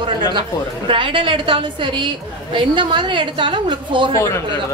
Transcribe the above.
400 தான். பிரைடல் எடுத்தாலும் சரி, எந்த மாதிரி எடுத்தாலும் உங்களுக்கு 400 தான்.